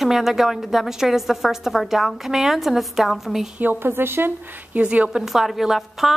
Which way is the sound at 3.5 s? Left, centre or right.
Right.